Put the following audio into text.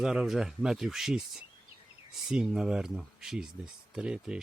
Зараз вже метрів 6, 7, напевно, 6 десь, 3, 3,